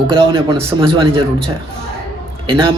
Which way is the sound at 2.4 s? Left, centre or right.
Centre.